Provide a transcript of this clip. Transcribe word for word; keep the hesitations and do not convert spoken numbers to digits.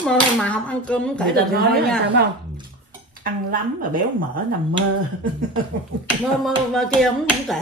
Mơ mà không ăn cơm không kể được thì thôi nha. Sao không? Ăn lắm mà béo mỡ nằm mơ. Mơ mơ mơ kia không không kể.